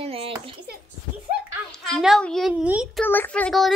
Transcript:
Egg. You said I have. No, you need to look for the golden.